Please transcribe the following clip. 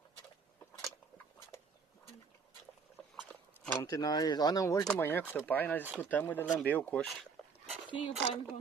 Ontem nós... Ó, não, hoje de manhã com seu pai, nós escutamos ele lamber o coxo. Sim, o pai me contou.